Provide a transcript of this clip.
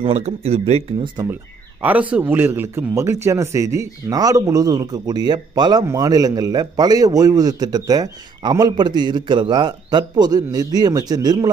வணக்கம், இது break news Tamil. அரசு ஊழியர்களுக்கு மகிழ்ச்சியான செய்தி. நாடு முழுவதும் இருக்கக்கூடிய பல மாநிலங்களில் பழைய ஓய்வூதிய திட்டத்தை அமல்படுத்தி இருக்கிறதா தற்போது நிதியமைச்சர் நிர்மலா